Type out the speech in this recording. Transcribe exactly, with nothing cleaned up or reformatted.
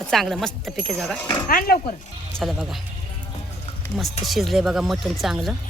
चांगलं मस्त पैकी जागा. आण लवकर. चला बघा, मस्त शिजलंय बघा मटण चांगलं.